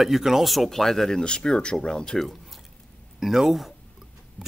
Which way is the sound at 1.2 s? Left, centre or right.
Centre.